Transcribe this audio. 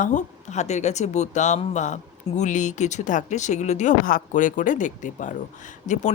হোক, হাতের কাছে বোতাম বা গুলি কিছু থাকলে সেগুলো দিয়েও ভাগ করে করে দেখতে পারো যে।